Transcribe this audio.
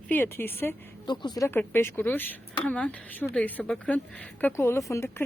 Fiyatı ise 9 lira 45 kuruş. Hemen şurada ise bakın kakaolu fındık.